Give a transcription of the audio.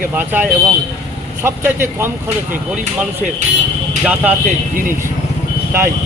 বাঁচায় এবং সবচাইতে কম খরচে গরিব মানুষের যাতায়াতের জিনিস। তাই।